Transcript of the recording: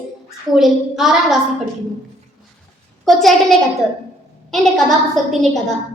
സ്കൂളിൽ 6ാം ക്ലാസ്സിൽ പഠിക്കുന്നു. കൊച്ചേട്ടന്റെ കത്ത്. എന്റെ കഥാപുസ്തകത്തിന്റെ കഥ.